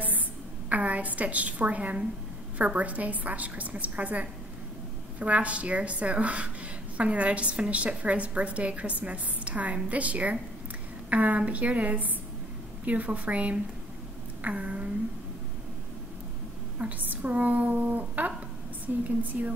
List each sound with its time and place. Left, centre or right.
0.7 s a woman's voice: right
14.4 s a sound: right
17.1 s a woman's voice: right